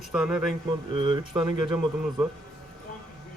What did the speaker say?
3 tane renk mod, 3 tane gece modumuz var.